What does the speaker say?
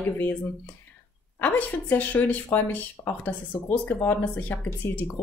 Gewesen. Aber ich finde es sehr schön. Ich freue mich auch, dass es so groß geworden ist. Ich habe gezielt die